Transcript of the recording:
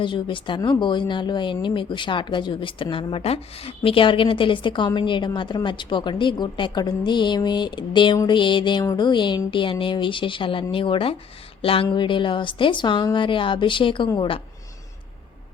చూపిస్తాను. భోజనాలు అవన్నీ మీకు షార్ట్గా చూపిస్తున్నాను అనమాట. మీకు ఎవరికైనా తెలిస్తే కామెంట్ చేయడం మాత్రం మర్చిపోకండి. ఈ గుట్ట ఎక్కడుంది, ఏమి దేవుడు, ఏ దేవుడు ఏంటి అనే విశేషాలన్నీ కూడా లాంగ్ వీడియోలో వస్తాయి. స్వామివారి అభిషేకం కూడా.